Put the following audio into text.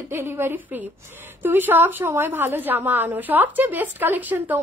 Delivery free. তুমি সব সময় ভালো জামা আনো, সবচেয়ে বেস্ট কালেকশন।